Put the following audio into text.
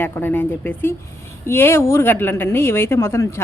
ఎక్కడున్నాయి అని చెప్పేసి. ఏ ఊరు గడ్డలు అంటండి ఇవైతే మొత్తం.